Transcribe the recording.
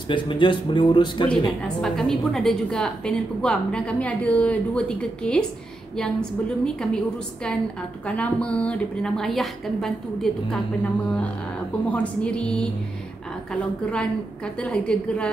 Space Menjos boleh uruskan sini? Boleh kan? Sebab kami pun ada juga panel peguam dan kami ada 2-3 kes yang sebelum ni kami uruskan tukar nama daripada nama ayah, kami bantu dia tukar kepada nama pemohon sendiri. Kalau geran, katalah dia geran.